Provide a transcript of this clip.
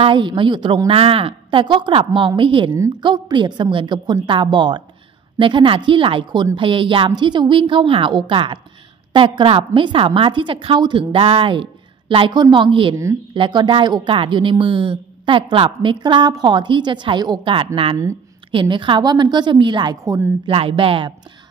ๆมาอยู่ตรงหน้า แต่ก็กลับมองไม่เห็นก็เปรียบเสมือนกับคนตาบอด ในขณะที่หลายคนพยายามที่จะวิ่งเข้าหาโอกาส แต่กลับไม่สามารถที่จะเข้าถึงได้ หลายคนมองเห็นและก็ได้โอกาสอยู่ในมือ แต่กลับไม่กล้าพอที่จะใช้โอกาสนั้น เห็นไหมคะว่ามันก็จะมีหลายคนหลายแบบ